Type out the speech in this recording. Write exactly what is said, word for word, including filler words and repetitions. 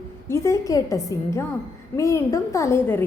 இதை கேட்ட சிங்கம் மீண்டும் தலை தெறிக்க.